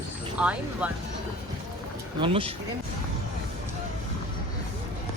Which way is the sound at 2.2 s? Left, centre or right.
Centre.